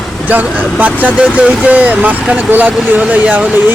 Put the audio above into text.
বাচ্চাদের যে এই যে মাঝখানে গোলাগুলি হলো, ইয়া হলো, এই।